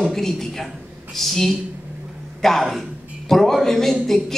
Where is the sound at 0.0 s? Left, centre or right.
Centre.